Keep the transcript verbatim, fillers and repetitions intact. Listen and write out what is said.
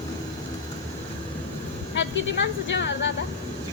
ह्यात किती माणसं जेवणार दादा?